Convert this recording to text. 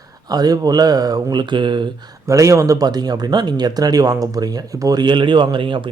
அதே போல் உங்களுக்கு விலையை வந்து பார்த்தீங்க அப்படின்னா நீங்கள் எத்தனை அடி வாங்க போகிறீங்க. இப்போ ஒரு 7 அடி வாங்குறீங்க.